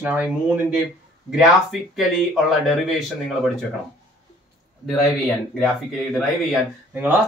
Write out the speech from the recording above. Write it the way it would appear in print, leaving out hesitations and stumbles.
ആണ്. ഈ മൂന്നിന്റെയും ഗ്രാഫിക്കലി ഉള്ള ഡെറിവേഷൻ നിങ്ങൾ പഠിച്ചു വെക്കണം. ഡിറൈവ് ചെയ്യാൻ, ഗ്രാഫിക്കലി ഡിറൈവ് ചെയ്യാൻ നിങ്ങൾ.